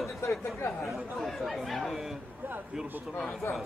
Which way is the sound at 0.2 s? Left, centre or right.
Left.